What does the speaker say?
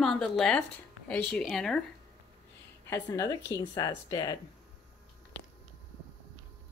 On the left, as you enter, has another king-size bed.